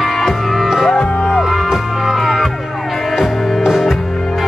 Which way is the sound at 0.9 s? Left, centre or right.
Left.